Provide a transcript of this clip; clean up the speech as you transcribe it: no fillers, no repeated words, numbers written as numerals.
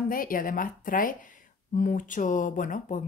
Y además trae mucho, bueno, pues.